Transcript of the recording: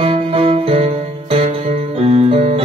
(no speech)